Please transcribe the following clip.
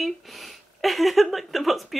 And like the most beautiful.